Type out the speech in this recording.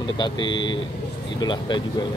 Mendekati Idul Adha juga ya.